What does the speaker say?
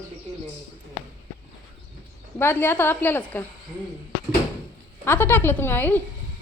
बादली आता आपल्यालाच का? आता टाकलं तुम्ही ऑइल?